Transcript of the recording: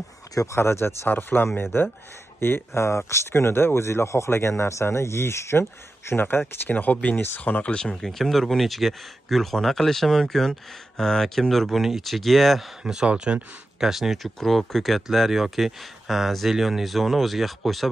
Ko'p xarajat sarflanmaydi. И qish kunida o'zinglar xohlagan narsani yeyish uchun shunaqa kichkina hobbiyni issiqxona qilishi mumkin. Kimdir buni ichiga gulxona qilishi mumkin, kimdir buni ichiga misol uchun kashnich, укроп, ko'katlar yoki зеленый zona o'ziga qilib qo'ysa.